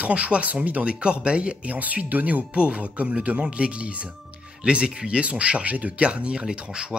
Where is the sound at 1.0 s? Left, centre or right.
Right.